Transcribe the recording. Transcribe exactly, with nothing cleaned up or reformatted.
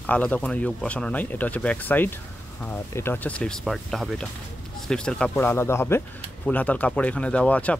আলাদা কোনো ইয়োক বসানো নাই। এটা হচ্ছে ব্যাক সাইড, আর এটা হচ্ছে স্লিভস পার্টটা হবে। এটা স্লিভসের কাপড় আলাদা হবে, ফুল হাতার কাপড় এখানে দেওয়া আছে।